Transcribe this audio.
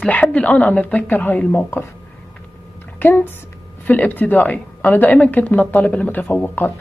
لحد الآن أنا أتذكر هاي الموقف. كنت في الابتدائي، أنا دائما كنت من الطلبة المتفوقات.